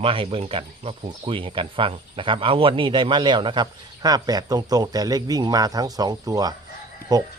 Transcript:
มาให้เบิ่งกันมาพูดคุยให้กันฟังนะครับ เอางวดนี้ได้มาแล้วนะครับ 58 ตรงๆ แต่เลขวิ่งมาทั้ง 2 ตัว 6